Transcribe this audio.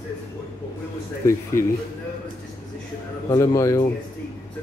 w tej chwili, ale mają.